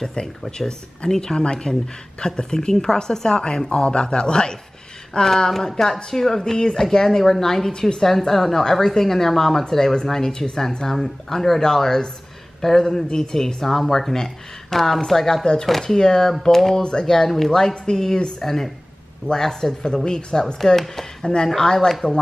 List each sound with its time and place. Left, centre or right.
0.0 s a woman's voice: centre
5.3 s speech: centre
20.5 s speech: centre